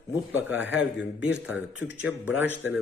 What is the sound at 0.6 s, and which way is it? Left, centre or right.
Speech, left.